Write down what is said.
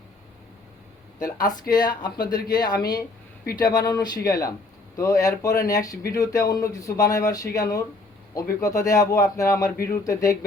তাহলে আজকে আপনাদেরকে আমি পিঠা বানানো শিখাইলাম। তো এরপরে নেক্সট ভিডিওতে অন্য কিছু বানাইবার শিখানোর অভিজ্ঞতা দেখাবো, আপনারা আমার ভিডিওতে দেখবেন।